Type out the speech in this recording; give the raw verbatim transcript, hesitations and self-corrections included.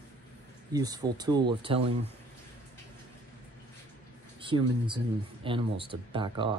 Useful tool of telling humans and animals to back off.